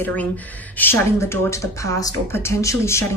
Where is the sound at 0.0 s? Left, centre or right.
Centre.